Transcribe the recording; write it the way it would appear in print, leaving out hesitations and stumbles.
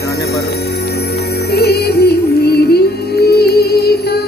जाने पर। तेरी मेरी।